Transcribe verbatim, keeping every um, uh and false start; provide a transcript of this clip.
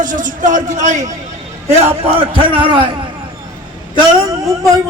सुटणार की नाही हे आपण ठरणार आहे, कारण मुंबई.